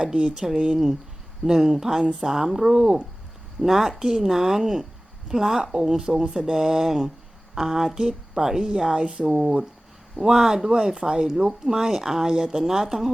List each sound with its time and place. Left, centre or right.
0.0 s speech: right
1.5 s speech: centre
2.7 s speech: right
3.6 s speech: centre; by 6.3 s right
6.3 s speech: centre
9.4 s speech: centre